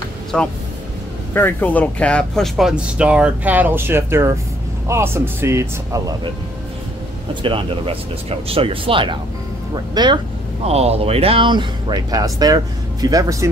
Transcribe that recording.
So, very cool little cab, push button start, paddle shifter, awesome seats. I love it. Let's get on to the rest of this coach. So your slide out right there, all the way down, right past there. If you've ever seen